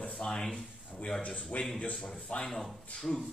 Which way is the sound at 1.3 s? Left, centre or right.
Left.